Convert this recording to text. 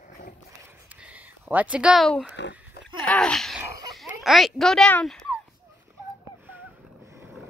Let's go. All right, go down.